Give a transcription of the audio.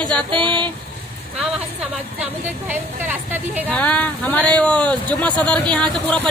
जाते हैं। हाँ, वहाँ से सामुदायिक भवन का रास्ता भी है। हाँ, हमारे वो जुम्मा सदर के यहाँ से पूरा।